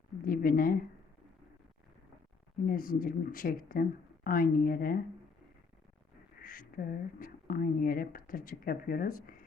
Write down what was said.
Dibine yine zincirimi çektim. Aynı yere 3, 4, aynı yere pıtırcık yapıyoruz.